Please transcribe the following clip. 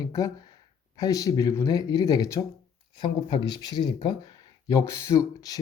그러니까 81분의 1이 되겠죠? 3 곱하기 27이니까 역수.